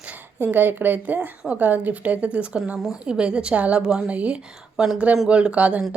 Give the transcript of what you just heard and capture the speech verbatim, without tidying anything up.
ఇంకా ఇక్కడైతే ఒక గిఫ్ట్ అయితే తీసుకున్నాము. ఇవైతే చాలా బాగున్నాయి. One gram gold కాదంట.